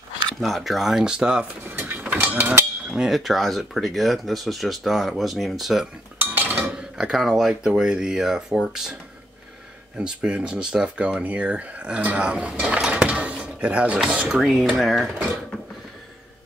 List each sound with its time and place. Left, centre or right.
0.4 s speech: centre
1.7 s mechanisms: right
2.9 s speech: centre
6.1 s cutlery: right
7.0 s speech: centre
9.9 s speech: centre
12.8 s drawer open or close: centre
14.4 s speech: centre